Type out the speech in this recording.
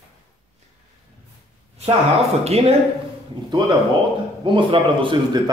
Sarrafo aqui, né? Em toda a volta. Vou mostrar para vocês os detalhes.